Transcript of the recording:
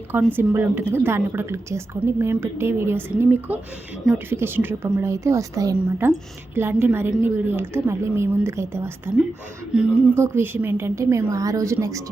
Icon symbol ఉంటుంది కదా, దాన్ని కూడా క్లిక్ చేసుకోండి. మేము పెట్టే వీడియోస్ అన్నీ మీకు నోటిఫికేషన్ రూపంలో అయితే వస్తాయన్నమాట. ఇలాంటి మరిన్ని వీడియోలతో మళ్ళీ మీ ముందుకైతే వస్తాను. ఇంకొక విషయం ఏంటంటే మేము ఆ రోజు నెక్స్ట్.